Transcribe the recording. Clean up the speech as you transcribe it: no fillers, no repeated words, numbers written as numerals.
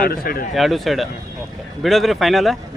ಎರಡು side. Okay, ಬಿಡೋದ್ರಿ final?